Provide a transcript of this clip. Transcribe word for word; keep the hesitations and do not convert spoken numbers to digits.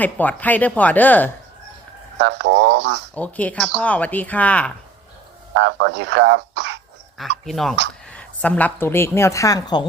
ให้ปลอดภัยเด้อพ่อเด้อ ครับผม โอเคค่ะพ่อสวัสดีค่ะ ครับสวัสดีครับ อ่ะพี่น้องสำหรับตัวเลขแนวทางของ